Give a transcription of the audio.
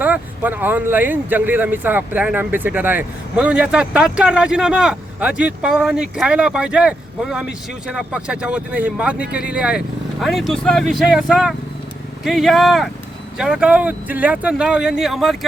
पण ऑनलाईन जंगली रमीचा हा ब्रँड अँबॅसेडर आहे. म्हणून याचा तात्काळ राजीनामा अजित पवारांनी घ्यायला पाहिजे, म्हणून आम्ही शिवसेना पक्षाच्या वतीने ही मागणी केलेली आहे. आणि दुसरा विषय असा की या जळगाव जिल्ह्याचं नाव यांनी अमर केलं.